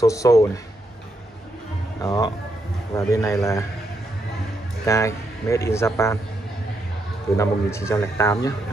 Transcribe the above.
Soso này. Đó. Và bên này là Kai made in Japan từ năm 1908 nhé.